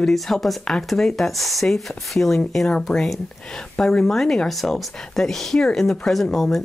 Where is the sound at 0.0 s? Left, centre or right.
Centre.